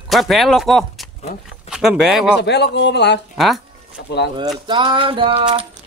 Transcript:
Kowe belok kok. Kowe belok. Bisa belok kok malah. Hah? Pulang. Bercanda.